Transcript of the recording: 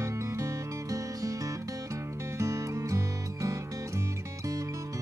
(no speech)